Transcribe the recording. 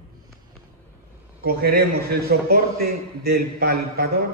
Cogeremos el soporte del palpador.